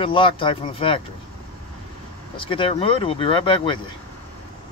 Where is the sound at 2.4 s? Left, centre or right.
Centre.